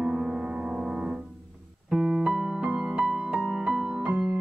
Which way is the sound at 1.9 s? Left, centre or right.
Centre.